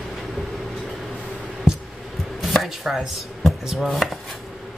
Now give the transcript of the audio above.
French fries as well.